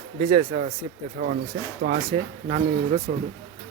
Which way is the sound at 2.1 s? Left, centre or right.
Centre.